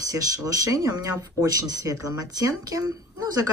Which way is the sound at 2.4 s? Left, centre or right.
Right.